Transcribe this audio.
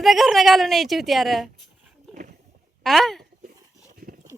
घरनं घालून यायची होती अरे. आ.